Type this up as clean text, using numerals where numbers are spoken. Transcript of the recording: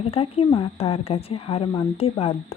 কাকিমা তার কাছে হার মানতে বাধ্য।